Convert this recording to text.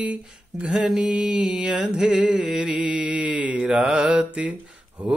घनी अंधेरी रात। हो।